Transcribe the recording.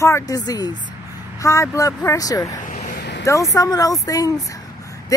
Heart disease, high blood pressure. Some of those things.